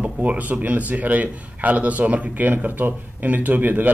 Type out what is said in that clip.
Kuwo cusub in lasii xiray, xaaladaas oo marka keeni karto in Etoobiya dagaal.